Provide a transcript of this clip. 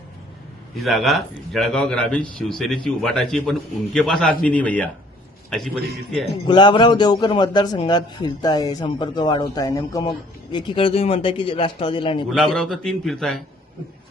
ही जागा जळगाव ग्रामीण शिवसेनेची, उबाठाची, पण उनके पास आदमी नाही भैया, अशी परिस्थिती आहे. गुलाबराव देवकर मतदारसंघात फिरताय, संपर्क वाढवताय. नेमकं मग एकीकडे तुम्ही म्हणताय की राष्ट्रवादीला नाही. गुलाबराव तर तीन फिरताय.